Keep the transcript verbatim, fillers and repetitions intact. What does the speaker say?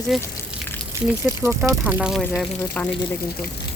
যে নিচের ফ্লোরটাও ঠান্ডা হয়ে যায় এভাবে পানি দিলে কিন্তু।